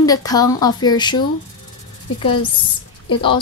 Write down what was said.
The tongue of your shoe, because it